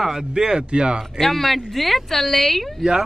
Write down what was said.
Dit, ja. Ja, maar dit alleen? Ja.